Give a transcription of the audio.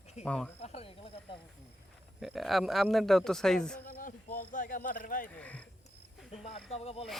মামা। আপনারটাও তো সাইজ। বল জায়গা মাঠের বাইরে, মাঠ যাবো বলে।